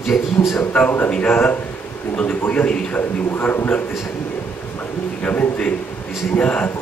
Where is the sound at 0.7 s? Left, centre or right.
Left.